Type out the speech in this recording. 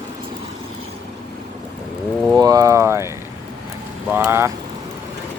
โอ้ย บ่